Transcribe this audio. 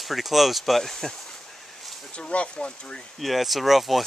Pretty close, but it's a rough one, 3. Yeah, it's a rough one.